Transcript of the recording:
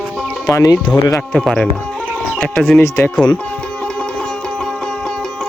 পানি ধরে রাখতে পারে না। একটা জিনিস দেখুন।